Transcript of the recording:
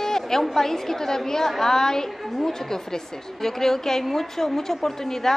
Es un país que todavía hay mucho que ofrecer. Yo creo que hay mucha oportunidad.